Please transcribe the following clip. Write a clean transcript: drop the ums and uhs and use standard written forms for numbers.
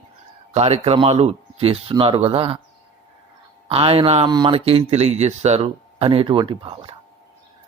కార్యక్రమాలు చేస్తున్నారు కదా, ఆయన మనకేం తెలియజేస్తారు అనేటువంటి భావన.